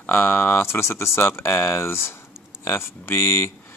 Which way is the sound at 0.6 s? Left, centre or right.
Left.